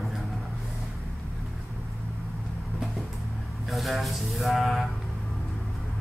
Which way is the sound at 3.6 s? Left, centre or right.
Centre.